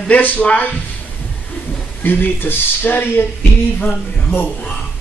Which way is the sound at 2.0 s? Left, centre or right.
Left.